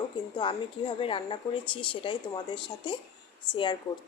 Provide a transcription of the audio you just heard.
কিন্তু আমি কিভাবে রান্না করেছি সেটাই তোমাদের সাথে শেয়ার করছি।